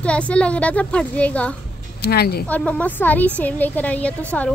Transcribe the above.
तो ऐसे लग रहा था फट जाएगा। हाँ जी। और मम्मा सारी सेव लेकर आई है तो सारों।